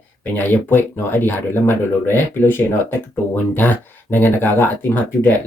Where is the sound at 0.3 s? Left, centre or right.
Left.